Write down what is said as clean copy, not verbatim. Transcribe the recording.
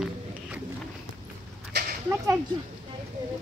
मैं चढ़ गया।